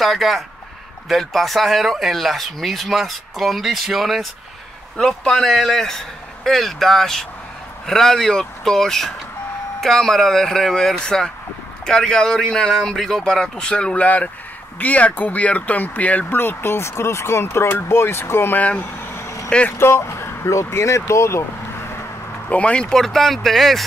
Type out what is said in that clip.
Butaca del pasajero en las mismas condiciones. Los paneles, el dash, radio touch, cámara de reversa, cargador inalámbrico para tu celular, guía cubierto en piel, Bluetooth, cruise control, voice command. Esto lo tiene todo. Lo más importante es